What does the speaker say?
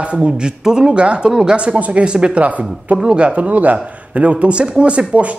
De todo lugar você consegue receber tráfego, todo lugar, todo lugar, entendeu? Então sempre que você posta.